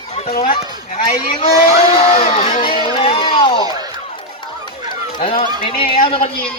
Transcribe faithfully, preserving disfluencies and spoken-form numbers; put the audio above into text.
ไม่ต้องรู้ฮะยังไงยิงโอ้ แล้ว แล้วเนเน่ครับเป็นคนยิง